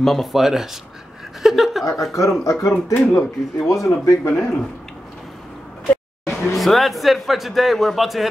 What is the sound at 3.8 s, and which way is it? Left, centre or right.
Speech, left.